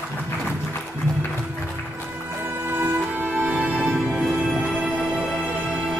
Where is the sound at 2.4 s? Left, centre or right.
Right.